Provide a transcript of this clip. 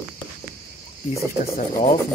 Gieße ich das da drauf.